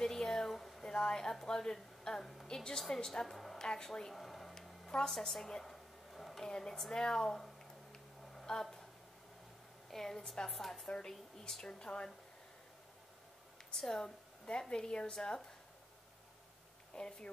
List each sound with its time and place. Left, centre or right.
0.0 s a sound: centre
2.4 s speech: centre
4.1 s a sound: centre
6.4 s speech: centre
7.9 s a sound: centre
9.8 s a woman's voice: centre
10.5 s a woman's voice: centre
11.8 s speech: left
13.7 s speech: centre
16.9 s speech: left